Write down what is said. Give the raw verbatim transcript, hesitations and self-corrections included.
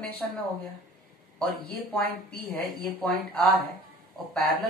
में हो गया और ये पॉइंट P है, ये पॉइंट R है और पैरेलल।